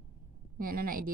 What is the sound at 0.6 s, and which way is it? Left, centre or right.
Speech, right.